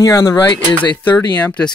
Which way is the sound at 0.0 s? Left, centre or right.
Left.